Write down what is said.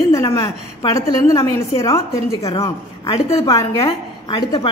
இந்த நம்ம படத்துலேருந்து நம்ம என்ன செய்கிறோம், தெரிஞ்சுக்கிறோம். அடுத்தது பாருங்க, அடுத்த.